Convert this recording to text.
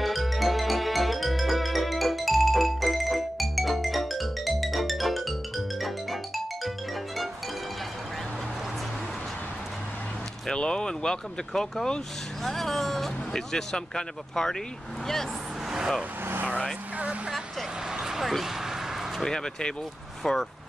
Hello and welcome to Coco's. Hello. Is this some kind of a party? Yes. Oh, all right. Chiropractic party. We have a table for